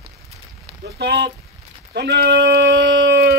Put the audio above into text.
Stop. सामने।